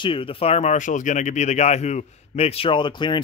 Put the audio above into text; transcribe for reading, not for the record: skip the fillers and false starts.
The fire marshal is going to be the guy who makes sure all the clearance.